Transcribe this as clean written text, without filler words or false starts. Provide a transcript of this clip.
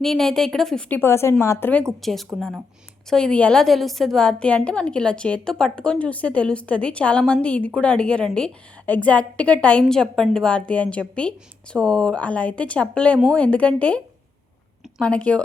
నేనైతే ఇక్కడ 50% మాత్రమే కుక్ చేసుకున్నాను. సో ఇది ఎలా తెలుస్తుంది భారతి అంటే మనకి ఇలా చేత్తో పట్టుకొని చూస్తే తెలుస్తుంది. చాలామంది ఇది కూడా అడిగారండి, ఎగ్జాక్ట్గా టైం చెప్పండి భారతి అని చెప్పి. సో అలా అయితే చెప్పలేము, ఎందుకంటే మనకి.